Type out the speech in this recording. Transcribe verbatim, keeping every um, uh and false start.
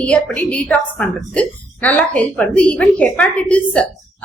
Clear பண்ணி detox பண்றதுக்கு நல்லா ஹெல்ப் பண்ணுது. Even hepatitis.